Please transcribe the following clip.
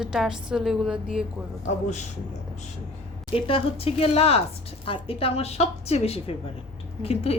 Tassel এগুলো দিয়ে করবো। অবশ্যই অবশ্যই। এটা হচ্ছে গিয়ে লাস্ট, আর এটা আমার সবচেয়ে বেশি ফেভারিট, কিন্তু।